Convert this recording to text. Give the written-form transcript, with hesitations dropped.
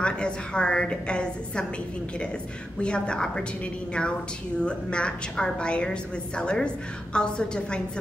As hard as some may think it is. We have the opportunity now to match our buyers with sellers, also to find some